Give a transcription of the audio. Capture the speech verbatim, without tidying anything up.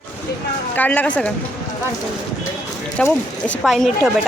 काढला का सगळं? चाबू, असे पाय नीट ठेव बेटा.